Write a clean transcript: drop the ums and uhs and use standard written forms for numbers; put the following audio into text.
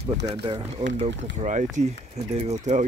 But then their own local variety, and they will tell